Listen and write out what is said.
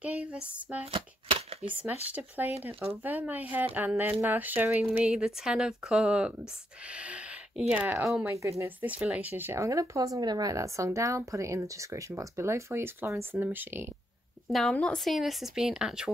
Gave a smack. You smashed a plate over my head, and they're now showing me the Ten of Cups. Yeah, oh my goodness, this relationship. I'm going to pause, I'm going to write that song down, put it in the description box below for you. It's Florence and the Machine. Now, I'm not seeing this as being actual